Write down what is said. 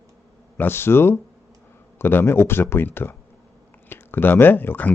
Lasso, 그 다음에 offset point, 그 다음에.